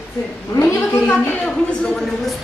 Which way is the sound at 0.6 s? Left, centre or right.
Left.